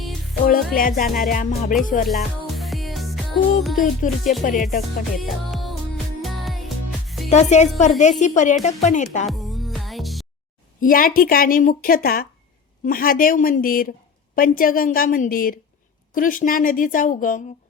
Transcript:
ओळखल्या जाणाऱ्या महाबळेश्वरला खूप दूरदूरचे पर्यटक पण येतात, तसेच परदेशी पर्यटक पण येतात. या ठिकाणी मुख्यतः महादेव मंदिर, पंचगंगा मंदिर, कृष्णा नदीचा उगम.